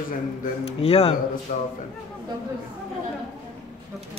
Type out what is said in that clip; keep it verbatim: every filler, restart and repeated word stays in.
And then Yeah. the other stuff and.